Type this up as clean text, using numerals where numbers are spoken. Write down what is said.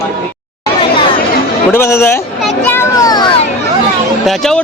कुठे बसायचं आहे? त्याच्यावर.